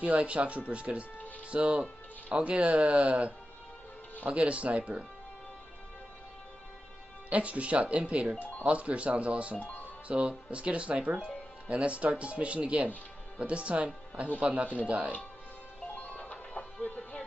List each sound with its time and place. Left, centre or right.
0.0 s speech: right
4.5 s speech: right
7.2 s speech: right
9.6 s speech: left
10.0 s speech: right
16.0 s music: left